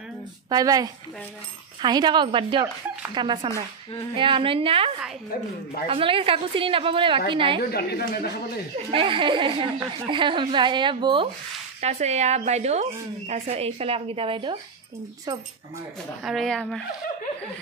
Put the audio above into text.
Bye bye, হাঁহি থাকক, বাদ দিয়ক কান্দা চান্দা। এয়া অনন্যা, আপোনালোকে কাকো চিনি নাপাবলৈ বাকী নাই। এয়া বৌ, তাৰপিছত এয়া বাইদেউ, তাৰপিছত এইফালে আকৌ গীতা বাইদেউ, চব। আৰু এয়া আমাৰ।